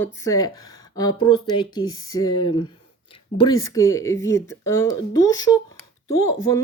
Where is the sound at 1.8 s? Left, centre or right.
Left.